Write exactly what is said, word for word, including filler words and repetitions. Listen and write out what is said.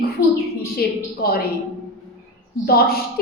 নিখুঁত হিসেব করে। দশটি।